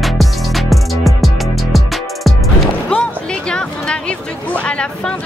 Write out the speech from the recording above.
Bon les gars, on arrive du coup à la fin de